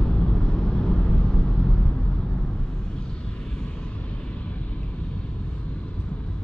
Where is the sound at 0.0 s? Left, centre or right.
Centre.